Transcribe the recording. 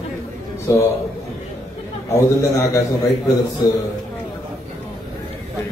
So అవధుల్లేని ఆకాశం, right brothers.